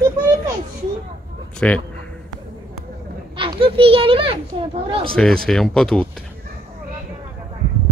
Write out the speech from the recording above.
Tipo i pesci? Sì. Ah, tutti gli animali sono paurosi? Sì, un po' tutti.